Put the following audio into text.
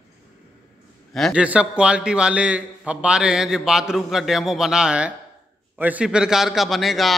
हैं। ये सब क्वालिटी वाले फव्वारे हैं। ये बाथरूम का डेमो बना है और इसी प्रकार का बनेगा।